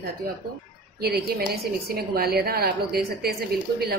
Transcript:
दिखाती हूँ आपको। ये देखिए, मैंने इसे मिक्सी में घुमा लिया था और आप लोग देख सकते हैं इसमें बिल्कुल भी।